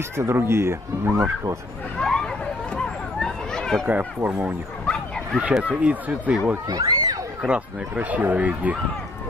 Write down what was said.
Листья другие немножко вот. Такая форма у них. Отличаются и цветы вот какие. Красные, красивые какие.